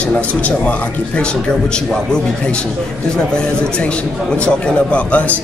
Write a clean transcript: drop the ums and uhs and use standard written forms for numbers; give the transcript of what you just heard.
I switch up my occupation, girl, with you I will be patient. There's never hesitation when talking about us.